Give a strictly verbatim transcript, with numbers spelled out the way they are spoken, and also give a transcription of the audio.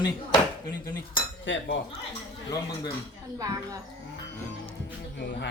นี่ตัวนี้ตัวนี้แซ่บบ่ ลองเบิ่งเบิ่ง มันบางเหรอ หมูหัน.